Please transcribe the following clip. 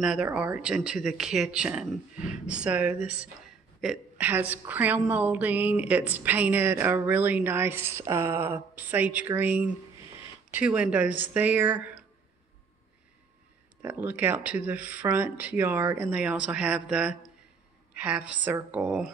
Another arch into the kitchen. So it has crown molding. It's painted a really nice sage green. Two windows there that look out to the front yard, and they also have the half circle.